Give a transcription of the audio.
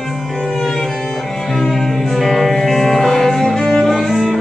(no speech)